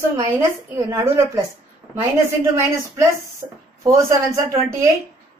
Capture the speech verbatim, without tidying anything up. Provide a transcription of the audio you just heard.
Minus நடுவில் plus minus into minus plus four sevens are twenty eight.